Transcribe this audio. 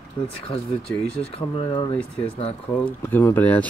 It's because the juice is coming out on these tears not cold. Give him a bit of edge.